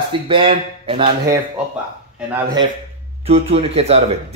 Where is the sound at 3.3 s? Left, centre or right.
Right.